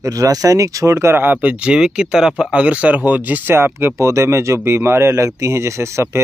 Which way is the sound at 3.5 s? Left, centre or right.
Right.